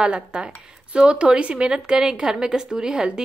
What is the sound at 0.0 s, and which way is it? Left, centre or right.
A woman's voice, right.